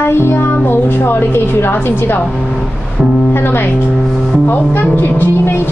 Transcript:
係啊，冇錯，你記住啦，知唔知道？聽到未？好，跟住 G major。